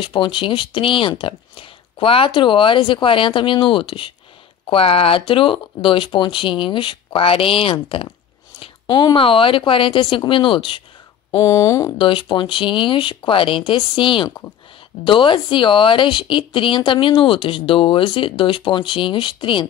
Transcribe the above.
Pontinhos, 30. 4 horas e 40 minutos. 4, dois pontinhos, 40. 1 hora e 45 minutos. 1, dois pontinhos, 45. 12 horas e 30 minutos. 12, dois pontinhos, 30.